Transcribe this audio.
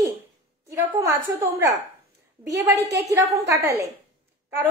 কিরকম আছো তোমরা? বিয়ে বাড়ি কে কিরকম কাটালে? কারণ।